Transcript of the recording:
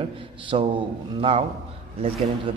So now let's get into the